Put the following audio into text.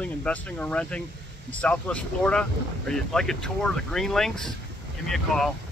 Investing or renting in Southwest Florida, or you'd like a tour of the Greenlinks, give me a call.